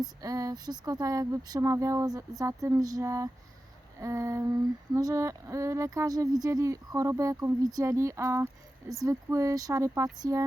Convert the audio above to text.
Wszystko tak jakby przemawiało za tym, że lekarze widzieli chorobę, jaką widzieli, a zwykły szary pacjent.